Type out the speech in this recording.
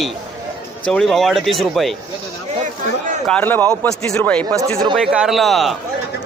चवळी भाव 38 रुपये. कारलं भाव 35 रुपये, 35 रुपये कारलं.